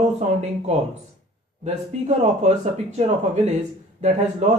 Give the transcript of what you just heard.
Sounding calls. The speaker offers a picture of a village that has lost.